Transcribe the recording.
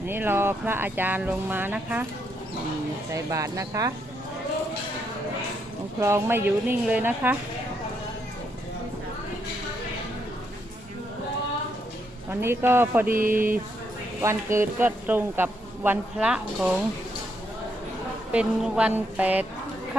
นี่รอพระอาจารย์ลงมานะคะ ใส่บาตรนะคะ ตรงคลองไม่อยู่นิ่งเลยนะคะ วันนี้ก็พอดี วันเกิดก็ตรงกับวันพระของ เป็นวัน8